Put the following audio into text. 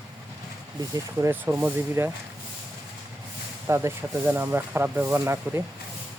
বিশেষ করে শ্রমজীবীরা, তাদের সাথে যেন আমরা খারাপ ব্যবহার না করি।